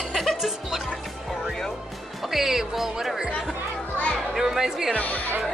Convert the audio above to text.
It doesn't look like an Oreo. Okay, well, whatever. It reminds me of